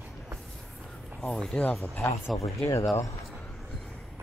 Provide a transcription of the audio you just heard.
Oh, we do have a path over here though.